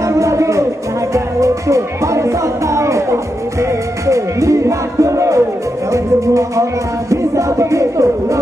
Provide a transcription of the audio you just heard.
Lagu Agak lucu. Pada saat tahu. Lihat dulu, kalau semua orang bisa begitu.